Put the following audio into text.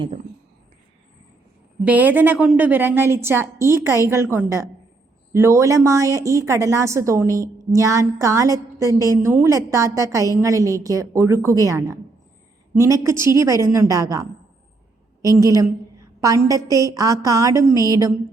വേദന കൊണ്ട് വിറങ്ങലിച്ച ഈ കൈകൾ കൊണ്ട് ലോലമായ ഈ കടലാസു തോണി ഞാൻ കാലത്തിന്റെ നൂലെത്താത്ത കയങ്ങളിലേക്ക് ഒഴുക്കുകയാണ്. നിനക്ക് ചിരി വരുന്നുണ്ടാകാം. എങ്കിലും പണ്ടത്തെ ആ കാടും മേടും.